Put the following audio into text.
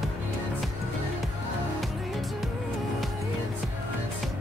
What are you doing?